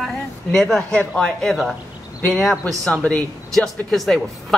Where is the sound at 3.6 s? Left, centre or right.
Centre.